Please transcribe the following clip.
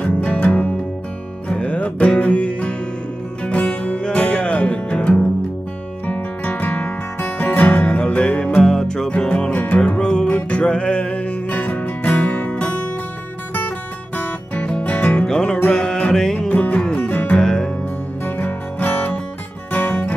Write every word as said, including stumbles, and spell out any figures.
Yeah, babe, I gotta go. Gonna lay my trouble on a railroad track. Gonna ride, ain't looking back.